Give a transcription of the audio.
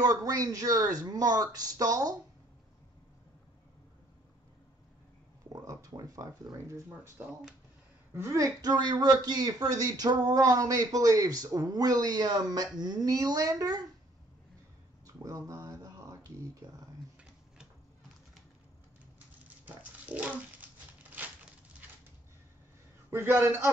York Rangers, Marc Staal. 4 of 25 for the Rangers, Marc Staal. Victory rookie for the Toronto Maple Leafs, William Nylander. It's Will Nye, the hockey guy. Pack 4. We've got an